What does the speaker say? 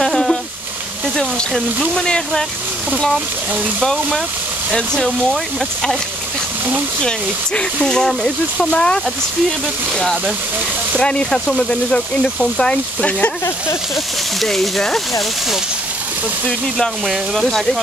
Er zitten heel veel verschillende bloemen neergelegd, geplant en bomen. En het is heel mooi, maar het is eigenlijk echt bloedje heet. Hoe warm is het vandaag? Het is 34 graden. Trijnie gaat zometeen dus ook in de fontein springen. Deze. Ja, dat klopt. Dat duurt niet lang meer. Dan ga ik Dus ik